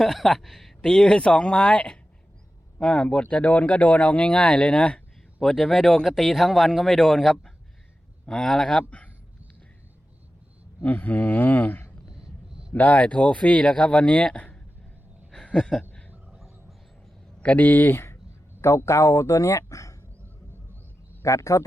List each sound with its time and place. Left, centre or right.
0.0 s speech: centre
0.8 s speech: centre
5.4 s speech: centre
10.8 s speech: left
12.0 s vehicle: centre
12.7 s speech: left
15.4 s a sound: centre
17.4 s speech: left
18.6 s speech: left
21.2 s speech: left